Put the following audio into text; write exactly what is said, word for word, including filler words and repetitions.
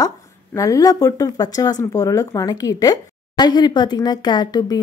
நல்லா போட்டு பச்சை வாசனை போகிற அளவுக்கு வணக்கிட்டு காய்கறி பார்த்தீங்கன்னா கேரட்டு, பீன்ஸ்.